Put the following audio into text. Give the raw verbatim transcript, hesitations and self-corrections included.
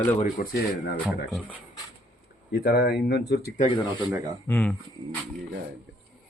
ಎಲ್ಲ ವರಿ ಕೊಡಿಸಿ ನಾವೇ ಕಟ್ಟಾಕ್ಸಿ. ಈ ತರ ಇನ್ನೊಂಚೂರು ಚಿಕ್ಕದಾಗಿದೆ ನಾವು ತಂದಾಗ. ಹ್ಞೂ ಹ್ಮ್, ಈಗ.